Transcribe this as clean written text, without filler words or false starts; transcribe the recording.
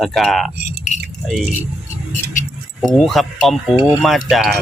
แล้วก็ ไอ้ ปูครับ อ่อมปูมาจา